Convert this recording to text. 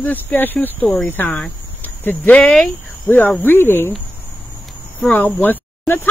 Special story time. Today we are reading from Once Upon a